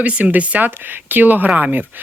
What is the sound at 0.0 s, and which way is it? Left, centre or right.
Speech, right.